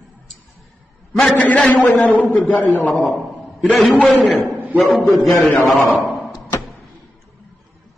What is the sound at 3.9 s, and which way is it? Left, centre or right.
Speech, centre.